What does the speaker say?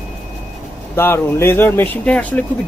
দারুণ লেজার মেশিনটাই আসলে খুবই।